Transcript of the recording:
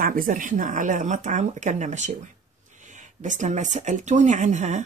إذا رحنا على مطعم وأكلنا مشاوي. بس لما سألتوني عنها.